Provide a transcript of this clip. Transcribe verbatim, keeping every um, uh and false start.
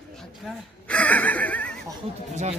बहुत।